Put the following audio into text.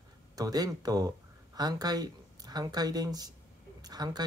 都電と阪堺電。